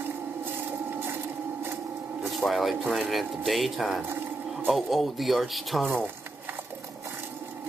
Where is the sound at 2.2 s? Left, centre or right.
Centre.